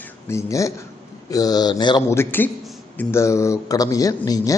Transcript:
நீங்கள் நேரம் ஒதுக்கி இந்த கடமையை நீங்கள்.